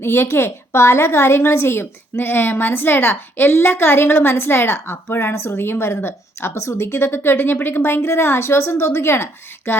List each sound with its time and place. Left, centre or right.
0.0 s a woman's voice: left